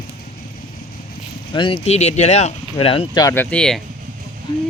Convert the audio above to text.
มันทีเด็ดอยู่แล้ว เวลามันจอดแบบที่